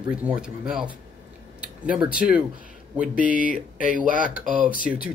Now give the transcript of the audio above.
Breathe more through my mouth. Number two would be a lack of CO2.